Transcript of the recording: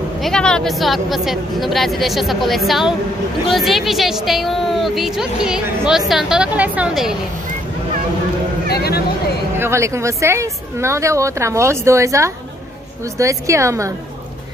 Vem cá falar, pessoal, que você no Brasil deixou essa coleção. Inclusive, gente, tem um vídeo aqui mostrando toda a coleção dele. Pega na mão dele. Eu falei com vocês? Não deu outra, amor. Os dois, ó. Os dois que amam.